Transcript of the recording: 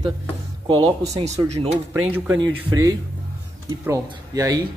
Coloca o sensor de novo, prende o caninho de freio e pronto. E aí